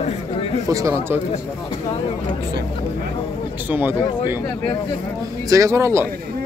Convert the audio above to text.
Qo'chqor qancha aytdingiz? 2 so'm. 2 so'm aytyapti degan. Nechaga so'raldilar?